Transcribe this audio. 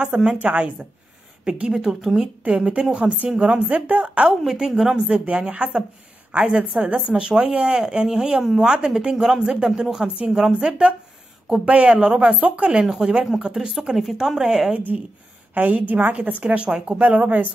حسب ما انت عايزه. بتجيبي 300 250 جرام زبدة أو 200 جرام زبدة، يعني حسب عايزه دسمة شوية، يعني هي معدل 200 جرام زبدة، 250 جرام زبدة، كوباية الا ربع سكر، لأن خدي بالك ما تكتريش السكر، ان في تمر هيدي معاكي تسكيره شوية. كوباية الا ربع.